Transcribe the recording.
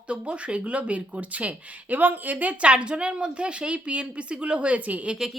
বক্তব্য সেগুলো বের করছে এবং এদের চারজনের মধ্যে সেই পিএনপিসিগুলো হয়েছে। একে কি।